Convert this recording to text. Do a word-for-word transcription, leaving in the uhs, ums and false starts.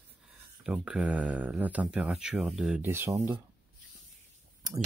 Donc euh, la température de, des sondes.